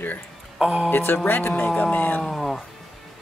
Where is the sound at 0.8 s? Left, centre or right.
Left.